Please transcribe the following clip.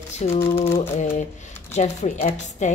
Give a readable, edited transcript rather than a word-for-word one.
To Jeffrey Epstein.